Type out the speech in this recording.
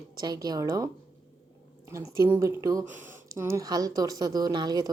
ಹೆಚ್ಚಾಗಿ ಅವಳು ತಿಂದುಬಿಟ್ಟು ಹಲ್ಲು ತೋರಿಸೋದು, ನಾಲಿಗೆ.